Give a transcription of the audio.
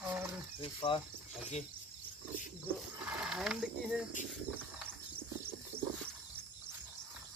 और जो हैंड की है।